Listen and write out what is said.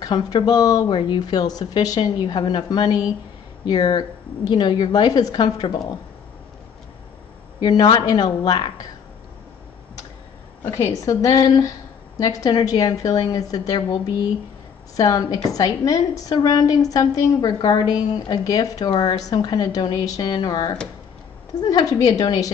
Comfortable, where you feel sufficient, you have enough money, your life is comfortable. You're not in a lack. Okay, so then next energy I'm feeling is that there will be some excitement surrounding something regarding a gift or some kind of donation, or it doesn't have to be a donation.